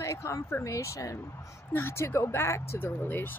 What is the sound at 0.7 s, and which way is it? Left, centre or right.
Speech, left.